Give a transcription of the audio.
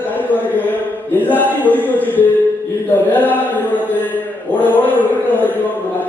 தடுக்க வரைக்கும் எல்லாத்தையும் ஒதுக்கி வச்சுட்டு இந்த வேளாண் நிறுவனத்தை ஓட ஓட இருக்கிற வரைக்கும்.